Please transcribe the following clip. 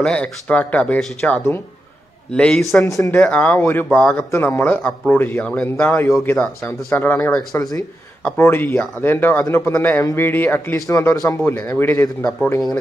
Extract അപേക്ഷിച്ച് അതും ലൈസൻസിന്റെ ആ ഒരു ഭാഗത്ത് നമ്മൾ അപ്ലോഡ് ചെയ്യുക. നമ്മൾ എന്താണ് യോഗ്യത, 7th standard ആണെങ്കിൽ അവിടെ SLC upload ചെയ്യുക. അതിനൊപ്പം തന്നെ MVD at least പറഞ്ഞ ഒരു സംഭവമില്ലേ, ഞാൻ വീഡിയോ ചെയ്തിട്ടുണ്ട് അപ്ലോഡിങ് എങ്ങനെ.